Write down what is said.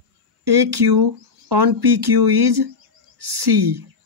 AQ on PQ is C.